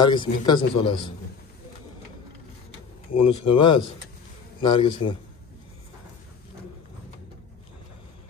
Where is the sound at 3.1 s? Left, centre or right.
Left.